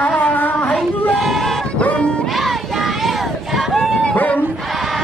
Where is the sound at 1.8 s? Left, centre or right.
Left.